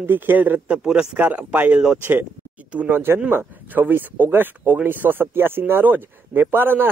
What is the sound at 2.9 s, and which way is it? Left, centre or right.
Speech, right.